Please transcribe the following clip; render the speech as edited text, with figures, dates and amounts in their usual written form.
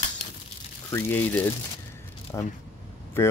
Created. I'm